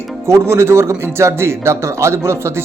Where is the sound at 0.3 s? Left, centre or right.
Right.